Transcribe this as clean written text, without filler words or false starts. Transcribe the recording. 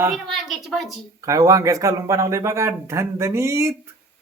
वांग्याची भाजी. काय वांग्याच घालून बनवलंय बघा, धनधनीत.